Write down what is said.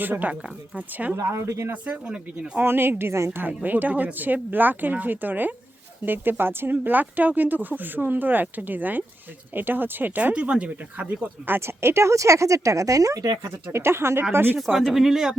টাকা। আচ্ছা, এগুলো আরো ডিজাইন আছে, অনেক ডিজাইন আছে। অনেক ডিজাইন থাকবে। এটা হচ্ছে ব্ল্যাকের ভিতরে দেখতে পাচ্ছেন, ব্ল্যাকটাও কিন্তু খুব সুন্দর একটা ডিজাইন। এটা হচ্ছে এটা সুতি পাঞ্জাবি, এটা খাদি কটন। আচ্ছা, এটা হচ্ছে 1000 টাকা, তাই না? এটা 1000 টাকা। এটা 100% মিক্স পাঞ্জাবি নিলে।